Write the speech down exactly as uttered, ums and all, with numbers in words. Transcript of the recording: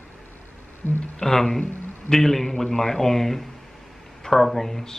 um, dealing with my own problems.